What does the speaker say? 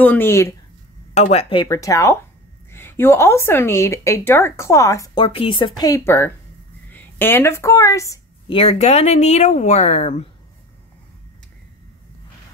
You will need a wet paper towel. You will also need a dark cloth or piece of paper. And of course, you're gonna need a worm.